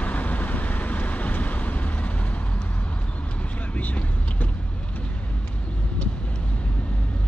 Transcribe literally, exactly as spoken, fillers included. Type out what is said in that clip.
Just let me see.